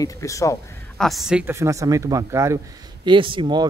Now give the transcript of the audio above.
Pessoal, aceita financiamento bancário. Esse imóvel.